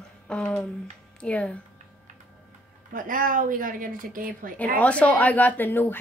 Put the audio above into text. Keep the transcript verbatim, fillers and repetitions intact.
Um, yeah. But now we gotta get into gameplay And also, I action. got the new